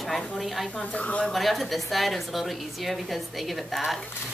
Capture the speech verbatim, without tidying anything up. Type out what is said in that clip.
Tried holding eye contact more. When I got to this side, it was a little easier because they give it back.